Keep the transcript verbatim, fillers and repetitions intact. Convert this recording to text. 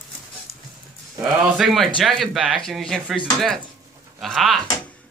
I'll take my jacket back and you can freeze to death. Aha!